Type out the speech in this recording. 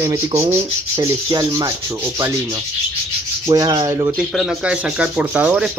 Me metí con un celestial macho opalino. Lo que estoy esperando acá es sacar portadores.